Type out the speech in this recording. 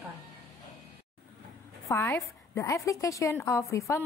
5. The application of riffle.